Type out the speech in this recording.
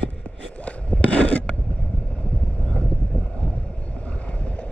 (no speech)